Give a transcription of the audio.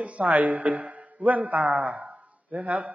ใส่ แว่นตา นะครับ